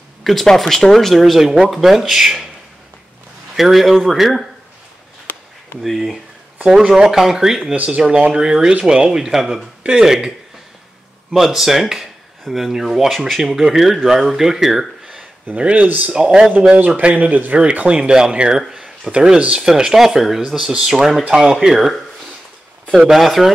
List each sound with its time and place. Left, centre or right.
0.2 s speech: centre
3.5 s speech: centre
5.8 s speech: centre
7.7 s speech: right
8.0 s speech: centre
11.3 s speech: centre
15.5 s speech: right
16.1 s speech: centre
16.7 s a man's voice: right
17.6 s speech: right
22.9 s speech: centre